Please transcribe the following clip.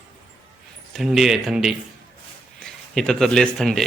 थंडी आहे थंडी, इथं तर लेच थंडी आहे.